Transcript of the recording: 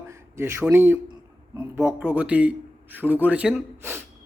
যে শনি বক্রগতি শুরু করেছেন।